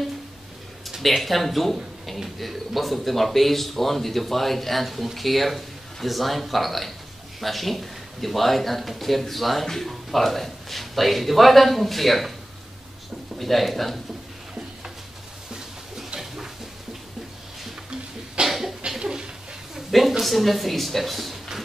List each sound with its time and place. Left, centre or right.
1.0 s speech: centre
13.4 s speech: centre
18.4 s cough: centre
18.9 s a sound: centre
19.9 s speech: centre